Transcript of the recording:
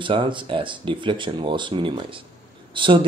Results as deflection was minimized. So